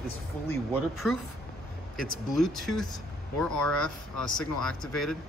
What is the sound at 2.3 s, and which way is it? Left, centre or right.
Speech, centre.